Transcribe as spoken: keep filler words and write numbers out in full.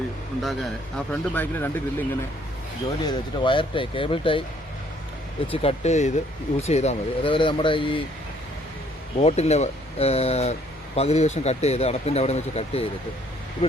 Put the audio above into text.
ഉണ്ടാക്കാൻ ആ ഫ്രണ്ട് ബാക്കിൽ രണ്ട് ഗ്രില്ല് ഇങ്ങനെ ജോയിൻ ചെയ്ത് വെച്ചിട്ട് wire tie, cable tie വെച്ച് കട്ട് ചെയ്ത് യൂസ് ചെയ്താൽ മതി. അതേപോലെ നമ്മുടെ ഈ ബോട്ടിന്റെ പകുതി വശം കട്ട് ചെയ്ത് അടപ്പിന്റെ അവിടെ വെച്ച് കട്ട് ചെയ്തിട്ട്. ഇവിടെ.